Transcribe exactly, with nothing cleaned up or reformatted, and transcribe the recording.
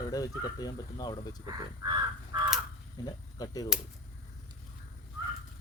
എവിടെ വെച്ച് കട്ട് ചെയ്യാൻ പറ്റുന്നോ അവിടെ വെച്ച് കട്ട് ചെയ്യണം. പിന്നെ കട്ട് ചെയ്ത് കൊടുക്കും.